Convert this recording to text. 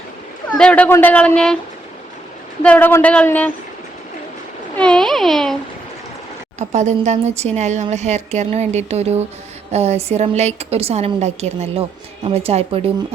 ഇതെവിടെ കൊണ്ടേ കളഞ്ഞേ? ഇതെവിടെ കൊണ്ടേ കളഞ്ഞേ? അപ്പോൾ അതെന്താണെന്ന് വെച്ച് കഴിഞ്ഞാൽ നമ്മൾ ഹെയർ കെയറിന് വേണ്ടിയിട്ടൊരു സിറം ലൈക്ക് ഒരു സാധനം ഉണ്ടാക്കിയിരുന്നല്ലോ. നമ്മൾ ചായപ്പൊടിയും.